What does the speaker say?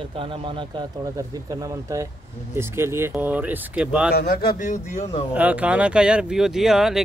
खाना माना का थोड़ा तरतीब करना बनता है इसके लिए। और इसके बाद खाना का व्यू दियो ना, खाना का यार व्यू दिया।